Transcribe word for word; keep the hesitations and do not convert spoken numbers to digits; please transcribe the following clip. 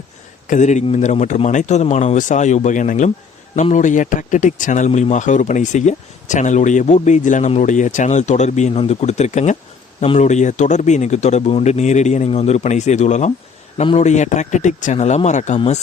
கதிரடி மிந்திரம் மற்றும் அனைத்து விதமான விவசாய உபகரணங்களும் நம்மளுடைய Tractor Tech channel மூலியமாக விற்பனை செய்ய சேனலுடைய போர்ட் பேஜில் நம்மளுடைய சேனல் தொடர்பு எண் வந்து கொடுத்துருக்கேங்க. நம்மளுடைய தொடர்பு எண்ணுக்கு தொடர்பு கொண்டு நேரடியாக நீங்கள் வந்து விற்பனை செய்து கொள்ளலாம். நம்மளுடைய டிராக்டர்டெக் சேனலை மறக்காமல்.